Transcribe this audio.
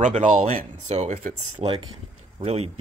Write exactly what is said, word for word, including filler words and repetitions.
Rub it all in. So if it's like really